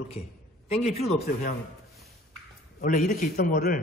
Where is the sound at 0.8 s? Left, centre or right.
Left.